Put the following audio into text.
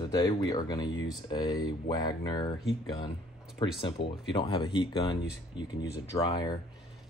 Today we are going to use a Wagner heat gun. It's pretty simple. If you don't have a heat gun, you can use a dryer.